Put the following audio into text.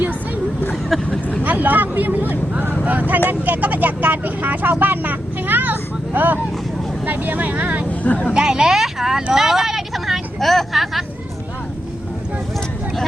งั้นเหรอ จ้างเบียร์มันเลย เออถ้างั้นแกก็ไปจัดการไปหาชาวบ้านมา ให้ห้า เออ ได้เบียร์ไหมฮะ ได้แล้วฮัลโหล ได้ได้ได้ที่ทำให้ เออ ค่ะค่ะ